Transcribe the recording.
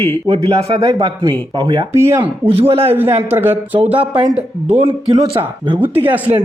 व दिलासादायक बातमी पाहूया. PM Ujjwala योजनेअंतर्गत 14.2 किलोचा घरगुती गॅस सिलेंडर.